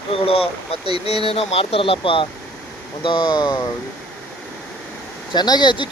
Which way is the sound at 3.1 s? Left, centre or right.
Left.